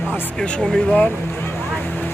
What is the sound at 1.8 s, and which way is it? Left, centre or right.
Vehicle, left.